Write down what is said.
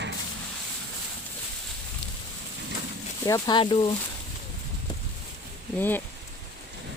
เดี๋ยวพาดู นี่